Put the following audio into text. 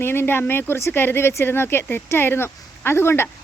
നീ നിന്റെ അമ്മയെക്കുറിച്ച് കരുതി വെച്ചിരുന്നതൊക്കെ തെറ്റായിരുന്നു. അതുകൊണ്ടാ.